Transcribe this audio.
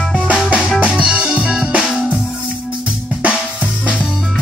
(no speech)